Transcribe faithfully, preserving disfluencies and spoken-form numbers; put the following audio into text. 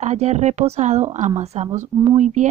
haya reposado, amasamos muy bien.